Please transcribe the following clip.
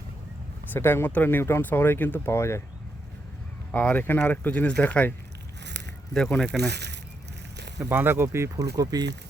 সেটা একমাত্র নিউটাউন শহরেই কিন্তু পাওয়া যায়। আর এখানে আরেকটু জিনিস দেখাই, দেখুন এখানে বাঁধাকপি, ফুলকপি।